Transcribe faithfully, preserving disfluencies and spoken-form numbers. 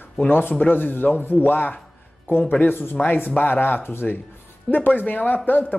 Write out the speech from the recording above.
O nosso Brasilzão voar com preços mais baratos aí. Depois vem a Latam, que está